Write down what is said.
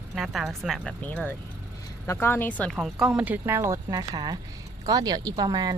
หน้าตาลักษณะแบบนี้เลย แล้วก็ในส่วนของกล้องบันทึกหน้ารถนะคะ ก็เดี๋ยวอีกประมาณ